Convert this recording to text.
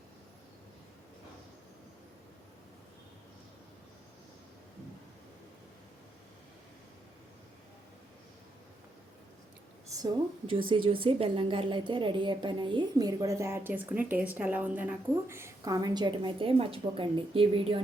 So juicy juicy బెల్లం గారెలు అయితే రెడీ అయిపోయినాయి. మీరు కూడా తయారు చేసుకుని టేస్ట్ ఎలా ఉందో నాకు కామెంట్ చేయడం అయితే మర్చిపోకండి. ఈ వీడియో.